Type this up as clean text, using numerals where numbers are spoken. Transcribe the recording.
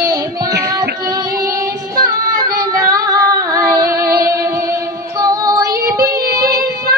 पाकिस्तान ना आए, कोई भी।